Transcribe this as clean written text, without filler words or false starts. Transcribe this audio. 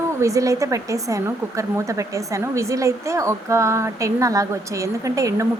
Whistle అయితే పెట్టేశాను, cooker మూత పెట్టేశాను. విజిల్ అయితే ఒక 10 అలాగ వచ్చాయి, ఎందుకంటే ఎండు.